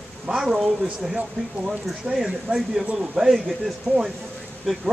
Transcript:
My role is to help people understand, it may be a little vague at this point, that